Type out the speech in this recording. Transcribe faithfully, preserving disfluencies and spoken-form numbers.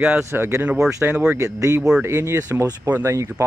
Guys, uh, get in the Word, stay in the Word, get the Word in you. It's the most important thing you could possibly